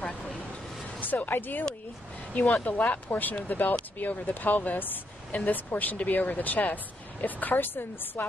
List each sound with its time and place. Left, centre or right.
1.0 s speech: left
2.6 s speech: left